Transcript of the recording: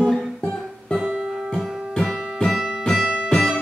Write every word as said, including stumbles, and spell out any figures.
(no speech)